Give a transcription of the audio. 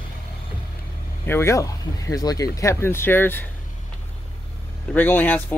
Here we go. Here's a look at your captain's chairs. The rig only has 4